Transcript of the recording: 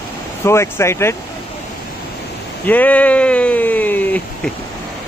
So excited. Yay!